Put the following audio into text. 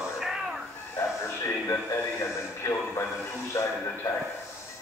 After seeing that Eddie had been killed by the two-sided attack.